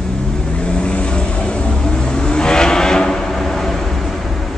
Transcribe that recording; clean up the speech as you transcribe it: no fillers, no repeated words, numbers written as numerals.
(no speech)